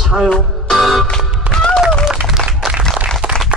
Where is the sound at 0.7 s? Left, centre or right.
Centre.